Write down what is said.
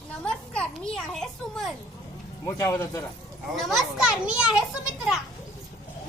नमस्कार, मी आहे सुमन. मोठ्या आवाजात जरा. नमस्कार, मी आहे सुमित्रा.